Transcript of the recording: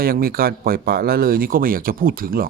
ยังมีการปล่อยปละละเลยนี่ก็ไม่อยากจะพูดถึงหรอก